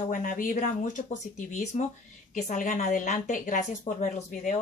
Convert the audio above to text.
Buena vibra, mucho positivismo, que salgan adelante. Gracias por ver los videos.